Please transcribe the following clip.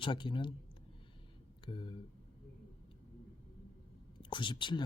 굴착기는 그 97년.